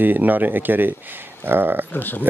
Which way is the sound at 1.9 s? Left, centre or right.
Left.